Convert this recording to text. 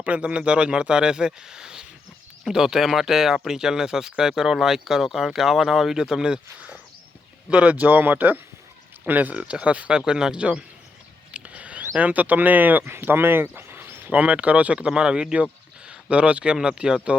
આપણે તમને દરરોજ મળતા રહેશે. તો તે માટે આપણી ચેનલને સબસ્ક્રાઈબ કરો, લાઇક કરો, કારણ કે આવા નવા વિડીયો તમને દરરોજ જોવા માટે અને સબસ્ક્રાઈબ કરી નાખજો. એમ તો તમે કોમેન્ટ કરો છો કે તમારા વિડીયો દરરોજ કેમ નથી આવતો.